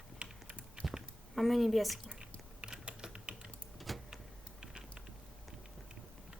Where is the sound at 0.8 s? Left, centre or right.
Centre.